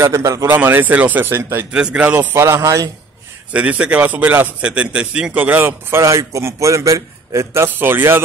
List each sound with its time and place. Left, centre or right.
0.0 s a man's voice: right
0.5 s speech: right
1.3 s a man's voice: right
1.7 s speech: centre
2.3 s a man's voice: right
2.6 s a man's voice: right
3.5 s speech: right
4.6 s a man's voice: centre
5.3 s a man's voice: right